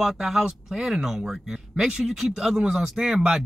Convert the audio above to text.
out the house planning on working. Make sure you keep the other ones on standby.